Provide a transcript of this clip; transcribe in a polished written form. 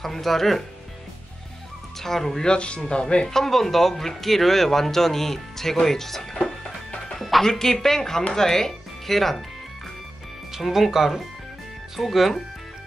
감자를 잘 올려주신 다음에 한 번 더 물기를 완전히 제거해주세요. 물기 뺀 감자에 계란, 전분가루, 소금,